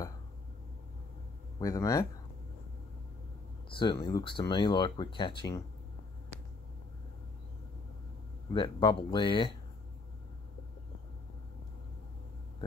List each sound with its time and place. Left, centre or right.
1.6 s speech: centre
3.7 s speech: centre
8.5 s speech: centre